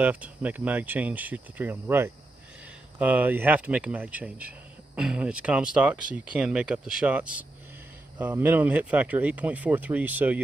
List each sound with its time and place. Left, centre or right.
0.0 s speech: centre